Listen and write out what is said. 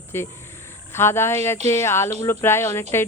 সাদা হয়ে গেছে, আলুগুলো প্রায় অনেকটাই।